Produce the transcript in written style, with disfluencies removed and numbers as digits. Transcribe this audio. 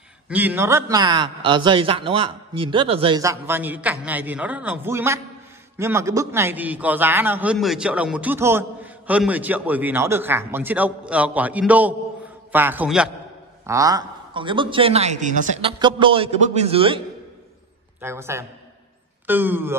Nhìn nó rất là dày dặn đúng không ạ? Nhìn rất là dày dặn và nhìn cái cảnh này thì nó rất là vui mắt. Nhưng mà cái bức này thì có giá là hơn 10 triệu đồng một chút thôi. Hơn 10 triệu bởi vì nó được khảm bằng chiếc ốc của Indo và khẩu Nhật. Đó. Còn cái bức trên này thì nó sẽ đắt gấp đôi cái bức bên dưới. Đây các bạn xem. Từ